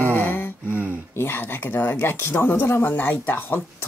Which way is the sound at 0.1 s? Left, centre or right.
Left.